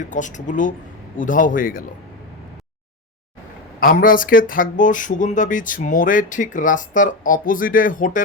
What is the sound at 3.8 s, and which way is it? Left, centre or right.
Speech, left.